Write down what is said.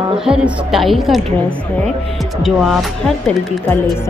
हर style का dress है जो आप हर तरीके का ले सकते।